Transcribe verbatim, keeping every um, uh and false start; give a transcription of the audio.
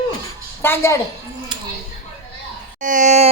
சாஞ்சாடு.